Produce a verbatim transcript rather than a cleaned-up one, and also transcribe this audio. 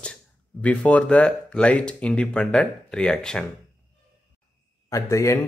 Before the light independent reaction. At the end.